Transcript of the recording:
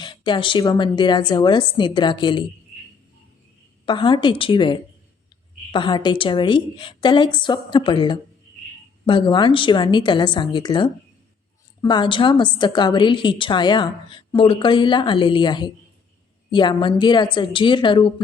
त्या शिवमंदिराजवळच निद्रा केली. पहाटेची वेळ. पहाटेच्या वेळी त्याला एक स्वप्न पडलं. भगवान शिवांनी त्याला सांगितलं, माझ्या मस्तकावरील ही छाया मोडकळीला आलेली आहे. या मंदिराचं जीर्ण रूप.